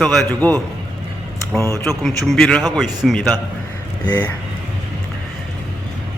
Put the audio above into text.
가지고 조금 준비를 하고 있습니다. 예.